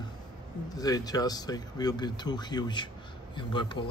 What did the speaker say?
They just like will be too huge in bipolar.